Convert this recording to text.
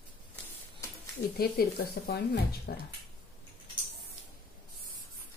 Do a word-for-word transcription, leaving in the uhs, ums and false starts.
इथे तिरकस point match करा.